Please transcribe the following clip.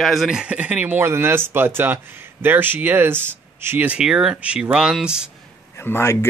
Guys any more than this, but there she is. She is here. She runs. My